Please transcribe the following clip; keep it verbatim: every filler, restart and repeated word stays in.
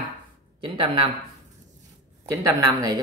chín trăm năm, chín trăm năm thì.